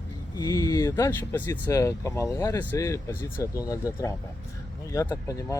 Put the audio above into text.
И дальше позиция Камалы Харрис и позиция Дональда Трампа. Ну, я так понимаю,